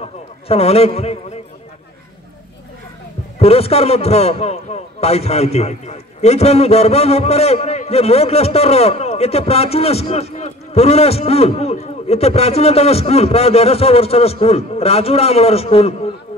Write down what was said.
ସେମାନେ ଅନେକ ପୁରସ୍କାର ମଧ୍ୟ ପାଇଥାନ୍ତି। ଏଇଥିପାଇଁ ମୁଁ ଗର୍ବ ଅନୁଭବ କରେ ଯେ ମୋ କ୍ଲଷ୍ଟରର ଏତେ ପ୍ରାଚୀନ ପୁରୁଣା ସ୍କୁଲ, ଏତେ ପ୍ରାଚୀନତମ ସ୍କୁଲ, ପ୍ରାୟ 150 ବର୍ଷର ସ୍କୁଲ, ରାଜୁଡ଼ା ଅମଳର ସ୍କୁଲ।